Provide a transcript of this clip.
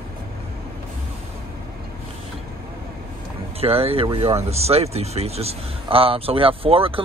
Okay, here we are in the safety features. So we have forward